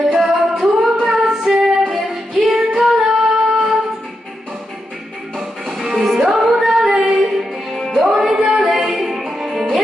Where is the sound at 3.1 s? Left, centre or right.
Centre.